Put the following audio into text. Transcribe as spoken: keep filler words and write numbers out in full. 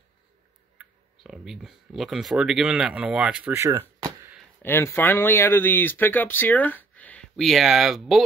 So I'll be looking forward to giving that one a watch for sure. And finally, out of these pickups here, we have Bullet.